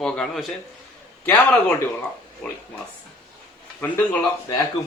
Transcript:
പോക്കാണ്. പക്ഷെ camera quality കൊള്ളാം, പൊളി മാസ്. ഫ്രണ്ടും കൊള്ളാം, ബാക്കും.